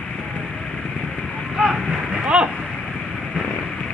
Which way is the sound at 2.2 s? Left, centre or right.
Right.